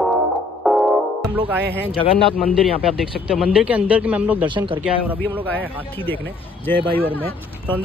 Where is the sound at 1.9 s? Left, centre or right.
Left.